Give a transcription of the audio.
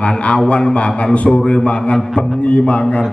Awan mangan, sore mangan, bengi mangan.